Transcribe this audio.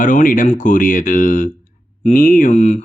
ஆரோனிடம் கூறியது, நீயும்